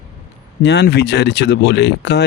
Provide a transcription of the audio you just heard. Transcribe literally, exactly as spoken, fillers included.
ഞാൻ വിചാരിച്ചതുപോലെ.